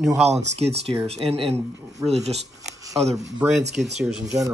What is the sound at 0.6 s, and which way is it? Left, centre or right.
Speech, right.